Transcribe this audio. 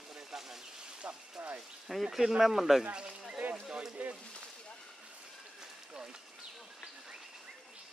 ហើយឃ្លីនមែនមិនដឹង។